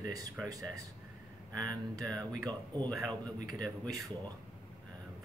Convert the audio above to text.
This process, and we got all the help that we could ever wish for.